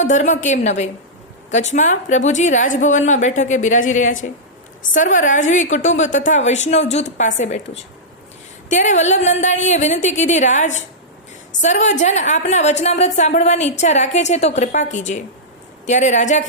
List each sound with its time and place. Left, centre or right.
0.0 s a woman's voice: left